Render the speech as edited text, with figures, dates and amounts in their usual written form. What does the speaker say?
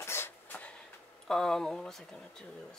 What was I gonna do? There was